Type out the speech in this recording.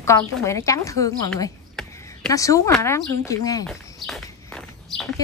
Con chuẩn bị nó chấn thương mọi người. Nó xuống là nó chấn thương chịu nghe.